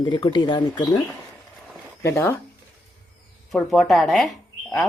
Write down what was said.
സുന്ദരിക്കുട്ടി ഇതാ നിൽക്കുന്നു കേട്ടോ. ഫുൾ പോട്ടാണേ. ആ.